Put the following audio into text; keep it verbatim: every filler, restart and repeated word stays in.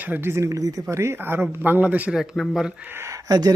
ডিজাইনগুলো দিতে পারি। আরও বাংলাদেশের এক নম্বর যে।